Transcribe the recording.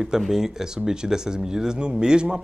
Também é submetido a essas medidas no mesmo